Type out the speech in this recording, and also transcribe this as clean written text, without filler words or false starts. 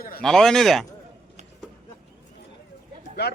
48.